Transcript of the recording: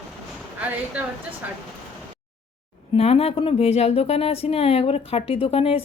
আর এইটা হচ্ছে শাড়ি। না না, কোনো ভেজাল দোকানে আসি না, একবারে খাঁটি দোকানে।